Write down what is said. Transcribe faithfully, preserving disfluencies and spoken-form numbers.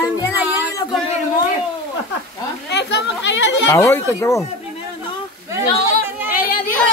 También la Jenny lo confirmó. Es como que ella dijo. ¿A hoy te entregó? Primero no. No, ella dijo.